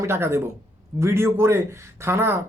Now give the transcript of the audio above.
টাকা দেবো। ভিডিও করে থানা।